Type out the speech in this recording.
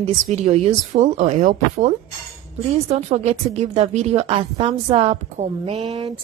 This video useful or helpful, please don't forget to give the video a thumbs up, comment.